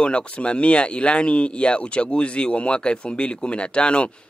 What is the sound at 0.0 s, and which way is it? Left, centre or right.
Speech, left.